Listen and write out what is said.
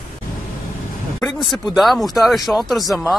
Preden se podamo v tale šotor za